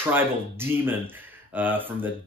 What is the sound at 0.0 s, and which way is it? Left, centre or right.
Speech, centre.